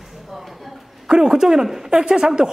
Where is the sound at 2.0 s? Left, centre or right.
Right.